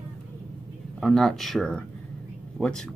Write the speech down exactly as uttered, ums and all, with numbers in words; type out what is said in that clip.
I'm not sure. What's